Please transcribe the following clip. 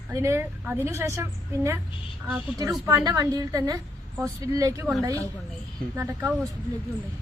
അതിനുശേഷം പിന്നെ കുട്ടിയുടെ ഉപ്പാന്റെ വണ്ടിയിൽ തന്നെ ഹോസ്പിറ്റലിലേക്ക് കൊണ്ടുപോയി, നടക്കാവ് ഹോസ്പിറ്റലിലേക്ക് കൊണ്ടുപോയി.